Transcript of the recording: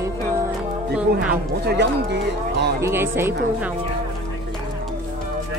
Chị Phương Hồng, ủa sao giống chị? Chị nghệ sĩ Phương Hồng.